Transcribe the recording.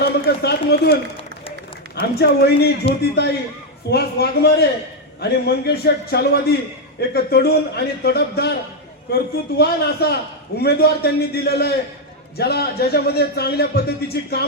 क्रमांक 7 मधून आमच्या वहिनी ज्योतिताई सुहास वाघमारे आणि मंगेश चालवादी एक तडून आणि तडफदार कर्तृत्ववान असा उमेदवार त्यांनी दिलेला आहे, ज्याच्यामध्ये चांगल्या पद्धतीची काम.